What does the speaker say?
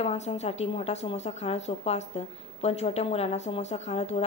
माणसांसाठी मोठा समोसा खाणं सोपं असतं, पण छोट्या मुलांना समोसा खाणं थोडं.